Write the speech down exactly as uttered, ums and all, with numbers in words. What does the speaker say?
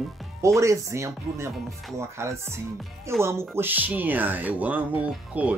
Por exemplo, né, vamos colocar assim, eu amo coxinha, eu amo coxinha.